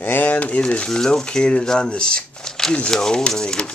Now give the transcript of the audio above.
And it is located on the Schizo. Let me get